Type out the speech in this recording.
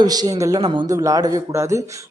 விஷயங்களில் நம்ம வந்து விளாடவே கூடாது.